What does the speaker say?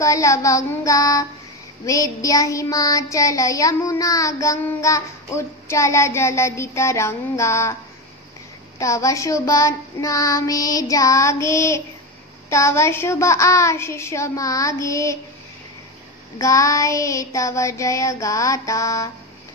Banga, Vindhya Himachal Yamuna Ganga, Uchchal जलधि तरंगा. तव शुभ नामे जागे, तव शुभ आशीष मागे, गाये तव जय गाथा.